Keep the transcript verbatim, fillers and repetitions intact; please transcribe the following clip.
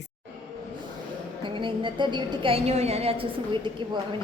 അങ്ങനെ ഇന്നത്തെ ഡ്യൂട്ടി കഴിഞ്ഞു. ഞാൻ അച്ചൂസ് വീട്ടിലേക്ക് പോകാൻ വേണ്ടി.